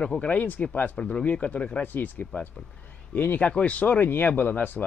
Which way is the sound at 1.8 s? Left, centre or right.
Left.